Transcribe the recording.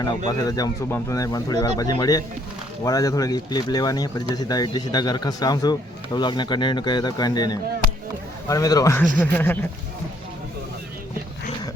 અને ઉપવાસ તો જમશું બમશું નહીં, પણ થોડી વાર પછી મળીએ. વરાજે થોડીક ક્લિપ લેવાની, પછી સીધા ઈટી સીધા ઘર ખસકામશું. તો બ્લોગને કન્ટિન્યુ કરીએ તો કન્ટિન્યુ. અને મિત્રો.